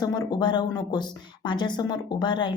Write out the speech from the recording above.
उभा राहू नकोस. माझ्यासमोर उभा राहिला.